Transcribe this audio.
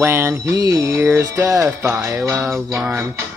When he hears the fire alarm.